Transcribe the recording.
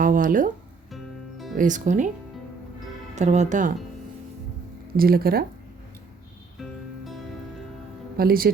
ఆవాలు వేసుకొని తర్వాత జీలకర్ర, పల్లి.